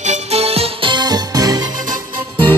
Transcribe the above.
(no speech)